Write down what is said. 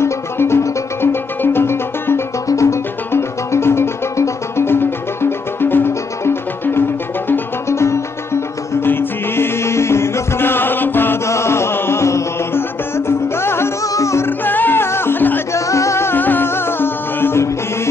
بيتي مفنى القدر. ظهر رماح العدا.